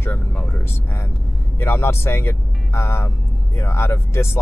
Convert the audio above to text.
German motors. And, you know, I'm not saying it, you know, out of dislike.